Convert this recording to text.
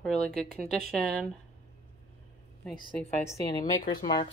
Really good condition. Let me see if I see any maker's marks.